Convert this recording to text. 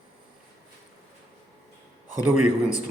Ходовий гвинт.